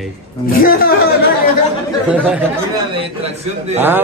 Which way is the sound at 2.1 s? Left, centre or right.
Centre.